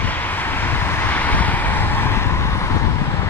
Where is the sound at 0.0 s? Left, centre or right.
Left.